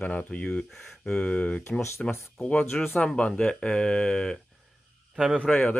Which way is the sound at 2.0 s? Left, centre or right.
Centre.